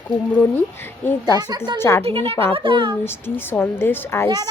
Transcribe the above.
কুমড়োনি, তার সাথে চাটনি, পাঁপড়, মিষ্টি, সন্দেশ, আইস।